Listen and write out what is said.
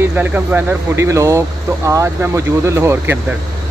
Welcome to another foodie vlog. तो आज मैं मौजूद हूँ लाहौर के अंदर।